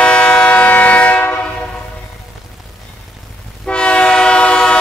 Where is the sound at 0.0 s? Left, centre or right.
Centre.